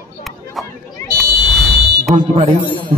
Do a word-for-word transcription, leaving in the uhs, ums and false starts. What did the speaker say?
গোলকিপারে।